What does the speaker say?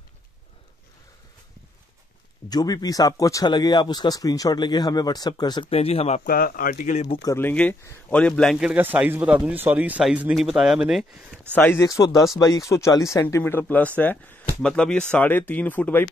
जो भी पीस आपको अच्छा लगे आप उसका स्क्रीनशॉट लेके हमें व्हाट्सएप कर सकते हैं जी, हम आपका आर्टिकल ये बुक कर लेंगे। और ये ब्लैंकेट का साइज बता दूं जी, सॉरी साइज नहीं बताया मैंने, size 110 by 140 centimetre plus है, मतलब ये 3.5 फुट बाई।